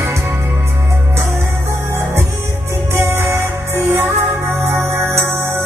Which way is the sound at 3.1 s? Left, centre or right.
Right.